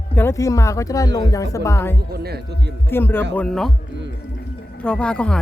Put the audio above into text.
แต่ละทีมมาก็จะได้ลงอย่างสบาย ทุกคนเนี่ยทุกทีม ทีมเรือบนเนาะ อืม เพราะว่าเขาหา